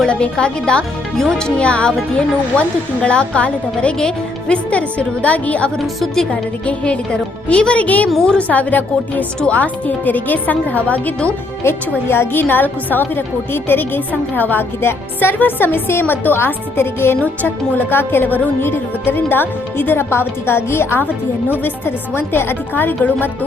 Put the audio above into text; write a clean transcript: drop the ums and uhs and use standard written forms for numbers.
ಬೇಕಾಗಿದ್ದ ಯೋಜನೆಯ ಅವಧಿಯನ್ನು ಒಂದು ತಿಂಗಳ ಕಾಲದವರೆಗೆ ವಿಸ್ತರಿಸಿರುವುದಾಗಿ ಅವರು ಸುದ್ದಿಗಾರರಿಗೆ ಹೇಳಿದರು. ಈವರೆಗೆ 3,000 ಕೋಟಿಯಷ್ಟು ಆಸ್ತಿಯ ತೆರಿಗೆ ಸಂಗ್ರಹವಾಗಿದ್ದು, ಹೆಚ್ಚುವರಿಯಾಗಿ 4,000 ಕೋಟಿ ತೆರಿಗೆ ಸಂಗ್ರಹವಾಗಿದೆ. ಸರ್ವರ್ ಸಮಸ್ಯೆ ಮತ್ತು ಆಸ್ತಿ ತೆರಿಗೆಯನ್ನು ಚೆಕ್ ಮೂಲಕ ಕೆಲವರು ನೀಡಿರುವುದರಿಂದ ಇದರ ಪಾವತಿಗಾಗಿ ಅವಧಿಯನ್ನು ವಿಸ್ತರಿಸುವಂತೆ ಅಧಿಕಾರಿಗಳು ಮತ್ತು